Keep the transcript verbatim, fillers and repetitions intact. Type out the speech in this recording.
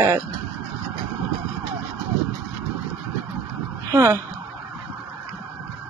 Huh.